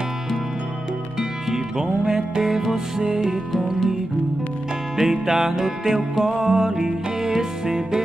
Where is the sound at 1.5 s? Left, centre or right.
Centre.